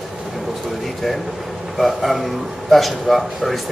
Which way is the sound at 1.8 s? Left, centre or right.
Centre.